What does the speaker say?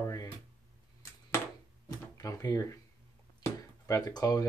And I'm here about to close.